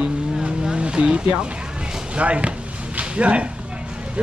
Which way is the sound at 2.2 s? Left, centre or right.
Right.